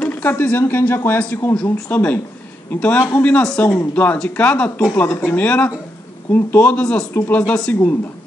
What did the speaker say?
Cartesiano que a gente já conhece de conjuntos também. Então é a combinação de cada tupla da primeira com todas as tuplas da segunda.